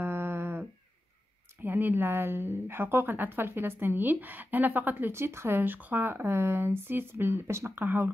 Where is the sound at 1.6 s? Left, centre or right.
Right.